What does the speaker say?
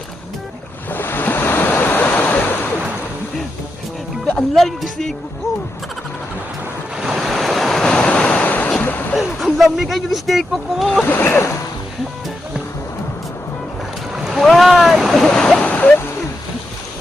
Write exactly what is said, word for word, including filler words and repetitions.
Ang lamig yung snake ko. Ang lamig ay yung snake ko. Why?